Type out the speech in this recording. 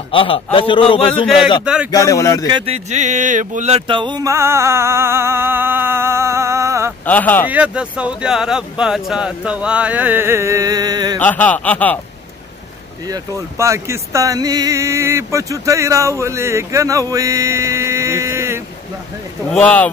اها، داسې ورو ورو به زوم راځه، ګاډی ولاړ دی. که د جیب ولټومه، یا د سعودي عرب باچا ته وایې. اها اها. یا ټول پاکستاني په چټۍ راولېږنه وي. واه.